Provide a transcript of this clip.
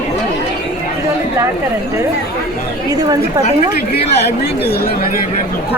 இது வந்து black currant. இது வந்து பார்த்தீங்கன்னா கீழே வீங்குதெல்லாம் நிறைய பேருக்கு.